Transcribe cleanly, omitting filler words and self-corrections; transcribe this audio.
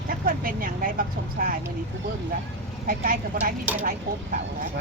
จักเพิ่นเป็นหยังไดบักสมชาย มื้อนี้กูเบิ่งแล้ว ไปไกลก็บ่ได้ มีแต่ไล่โคตรเขานะ